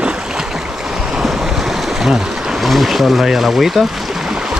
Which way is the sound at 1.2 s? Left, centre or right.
Centre.